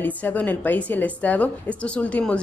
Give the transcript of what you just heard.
Realizado en el país y el estado estos últimos.